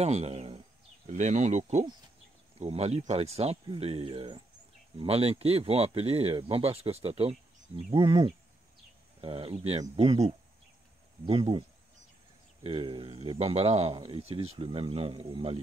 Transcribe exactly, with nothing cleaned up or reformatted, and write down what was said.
Les noms locaux, au Mali par exemple, les euh, Malinkés vont appeler euh, Bombax costatum Boumou euh, ou bien Bumbu. Bumbu. Euh, les Bambara utilisent le même nom au Mali.